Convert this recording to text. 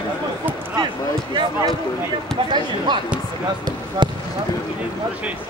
Майку снял только.